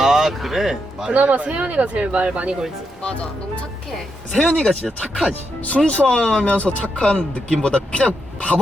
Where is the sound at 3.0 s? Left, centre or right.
Left.